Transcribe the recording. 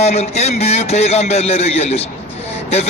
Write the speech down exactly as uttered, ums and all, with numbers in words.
En büyüğü peygamberlere gelir.